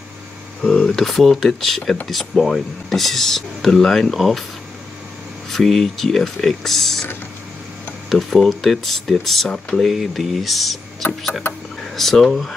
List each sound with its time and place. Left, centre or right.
0.6 s speech: centre
5.5 s speech: centre
8.1 s speech: centre
11.8 s speech: centre